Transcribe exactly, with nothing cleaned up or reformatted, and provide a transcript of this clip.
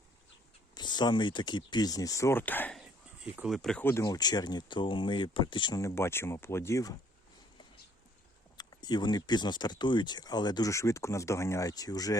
Самий такий пізній сорт. І коли приходимо в червні, то ми практично не бачимо плодів. І вони пізно стартують, але дуже швидко нас доганяють. І вже